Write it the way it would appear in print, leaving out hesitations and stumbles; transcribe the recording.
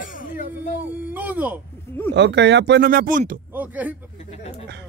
Uno. Ok, ya pues no me apunto. Ok.